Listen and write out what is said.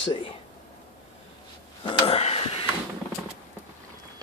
See.